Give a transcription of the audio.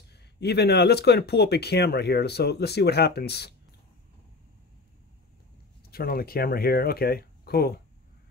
Even, let's go ahead and pull up a camera here. So let's see what happens. Turn on the camera here. Okay, cool.